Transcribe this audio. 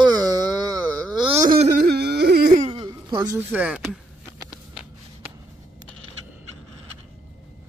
Prøv.